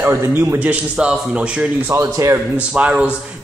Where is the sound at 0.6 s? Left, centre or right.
Centre.